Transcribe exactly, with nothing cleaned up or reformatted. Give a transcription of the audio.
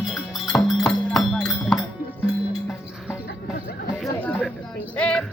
ஏய்.